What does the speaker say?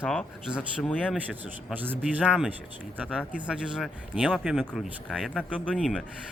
To, że zatrzymujemy się, czy może zbliżamy się, czyli to w takiej zasadzie, że nie łapiemy króliczka, jednak go gonimy.